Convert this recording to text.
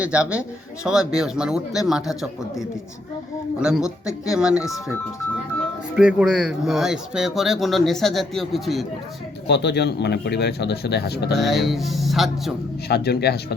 যাবে সবাই বেহোশ, মানে উঠলে মাথা চক্কর দিয়ে দিচ্ছে, মানে প্রত্যেককে মানে স্প্রে করছে। স্প্রে করে? হ্যাঁ, স্প্রে করে কোনো নেশা জাতীয় কিছু ইয়ে করছে। কতজন মানে পরিবারের সদস্যদের হাসপাতালে? প্রায় 7 জন। 7 জনকে হাসপাতালে।